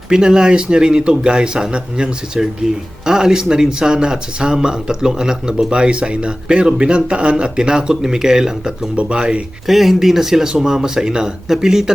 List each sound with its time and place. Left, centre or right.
0.1 s speech: centre
9.6 s speech: centre